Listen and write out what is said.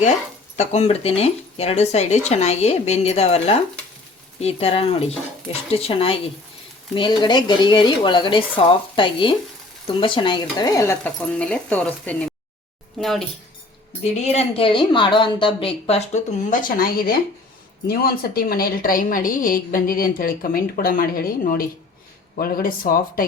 ತಗೊಂಡ್ಬಿಡ್ತೀನಿ. ಎರಡು ಸೈಡು ಚೆನ್ನಾಗಿ ಬೆಂದಿದಾವಲ್ಲ. ಈ ಥರ ನೋಡಿ, ಎಷ್ಟು ಚೆನ್ನಾಗಿ ಮೇಲ್ಗಡೆ ಗರಿ ಗರಿ, ಒಳಗಡೆ ಸಾಫ್ಟಾಗಿ ತುಂಬ ಚೆನ್ನಾಗಿರ್ತವೆ. ಎಲ್ಲ ತಕೊಂಡ್ಮೇಲೆ ತೋರಿಸ್ತೀನಿ ನೋಡಿ. ದಿಢೀರ್ ಅಂಥೇಳಿ ಮಾಡೋ ಅಂಥ ಬ್ರೇಕ್ಫಾಸ್ಟು ತುಂಬ ಚೆನ್ನಾಗಿದೆ. ನೀವು ಒಂದು ಸತಿ ಮನೇಲಿ ಟ್ರೈ ಮಾಡಿ, ಹೇಗೆ ಬಂದಿದೆ ಅಂಥೇಳಿ ಕಮೆಂಟ್ ಕೂಡ ಮಾಡಿ ಹೇಳಿ. ನೋಡಿ, ಒಳಗಡೆ ಸಾಫ್ಟಾಗಿ.